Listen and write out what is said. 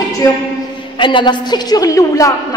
عندنا la structure الأولى.